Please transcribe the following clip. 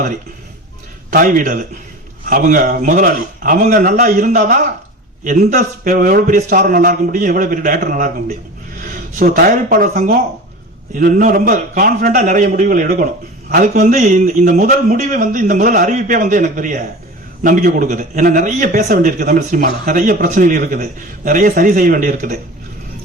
மாதிரி தாய் வீடு அது. அவங்க முதலாளி, அவங்க நல்லா இருந்தாதான் எவ்வளவு பெரிய ஸ்டார் நல்லா இருக்க முடியும், எவ்வளவு பெரிய டேரக்டர் நல்லா இருக்க முடியும். ஸோ தயாரிப்பாளர் சங்கம் இது இன்னும் ரொம்ப கான்பிடண்டா நிறைய முடிவுகளை எடுக்கணும். அதுக்கு வந்து இந்த முதல் முடிவை வந்து, இந்த முதல் அறிவிப்பே வந்து எனக்கு பெரிய நம்பிக்கை கொடுக்குது. ஏன்னா நிறைய பேச வேண்டியிருக்கு, தமிழ் சினிமாவில் நிறைய பிரச்சனைகள் இருக்குது, நிறைய சரி செய்ய வேண்டியிருக்குது.